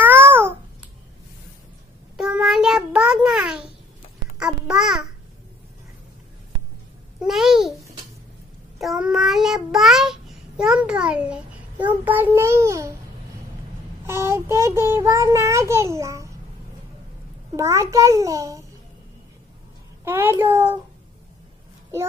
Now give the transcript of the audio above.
आओ, तुम्हारे अब्बा कहाँ है? अब्बा नहीं, तुम्हारे अब्बा यूं पर नहीं है। ऐसे दीवार ना चल रहा है, बाहर चल रहे। हेलो।